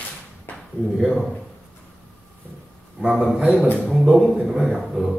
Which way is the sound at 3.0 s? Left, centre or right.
Centre.